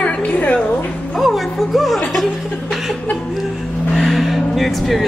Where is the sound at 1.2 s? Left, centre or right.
Centre.